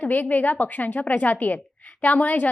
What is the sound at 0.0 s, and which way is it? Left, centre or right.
A woman's voice, left.